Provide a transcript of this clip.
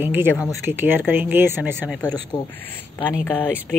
जब हम उसकी केयर करेंगे, समय समय पर उसको पानी का स्प्रे।